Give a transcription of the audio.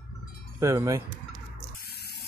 Bear with me.